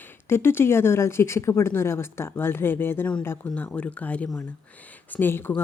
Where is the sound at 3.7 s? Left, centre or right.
Centre.